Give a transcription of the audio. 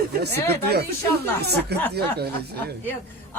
Ya sıkıntı Evet, hadi yok. inşallah. Sıkıntı yok, öyle şey yok. Yok.